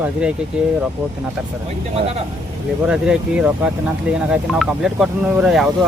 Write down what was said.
ಹಜ್ರಿ ಹಾಕಿ ರೊಕ್ಕ ತಿನ್ನತ್ತಾರ sir. Labour ಹಜ್ರಿ ಹಾಕಿ ರೊಕ್ಕ ತಿನ್ನತ್ಲೆ ಏನಾಗೈತಿ, ನಾವು ಕಂಪ್ಲೇಂಟ್ ಕೊಟ್ಟರು ಇವ್ರು ಯಾವುದೂ.